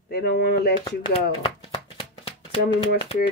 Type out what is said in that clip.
They don't want to let you go. Tell me more, Spirit.